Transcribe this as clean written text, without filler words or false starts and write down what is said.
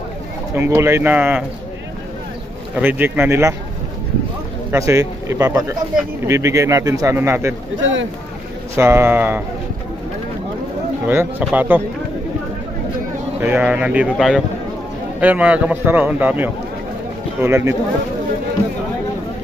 Yung gulay na reject na nila. Kasi ibibigay natin sa ano natin. Sa ano ba yun? Sapato. Kaya nandito tayo. Ayan mga kamaskara, oh, ang dami oh. Tulad nito.